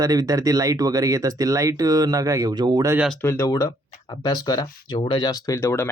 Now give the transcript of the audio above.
सारे विद्यार्थी लाईट वगैरे घेत असतील, लाईट नका घेऊ. जेवढं जास्त होईल तेवढं अभ्यास करा, जेवढं जास्त होईल तेवढं.